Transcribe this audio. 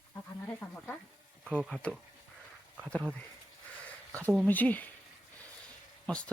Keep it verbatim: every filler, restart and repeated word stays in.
हा खाणार आहे का मोठा? हो, खातो खातो, राहू दे, खातो मम्मीजी. मस्त.